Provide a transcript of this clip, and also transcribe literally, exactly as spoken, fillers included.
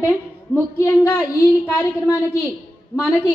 ముఖ్యంగా ఈ కార్యక్రమానికి మనకి.